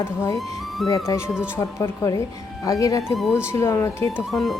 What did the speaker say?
হয়, ব্যথায় শুধু ছটফট করে। আগের রাতে বলছিল আমাকে, তখন।